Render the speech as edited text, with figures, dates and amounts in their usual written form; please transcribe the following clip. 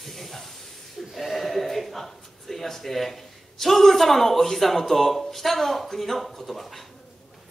続きまして、将軍様のお膝元、北の国の言葉。